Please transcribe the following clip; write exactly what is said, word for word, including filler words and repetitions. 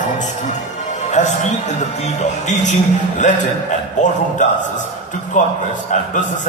Studio has been in the field of teaching Latin and ballroom dances to corporates and business.